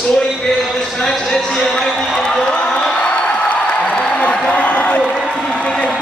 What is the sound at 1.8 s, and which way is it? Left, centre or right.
Music, centre.